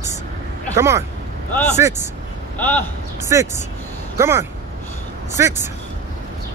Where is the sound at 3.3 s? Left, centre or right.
Centre.